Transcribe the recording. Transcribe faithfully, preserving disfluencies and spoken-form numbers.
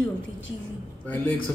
होती चीज़ी। पहले एक।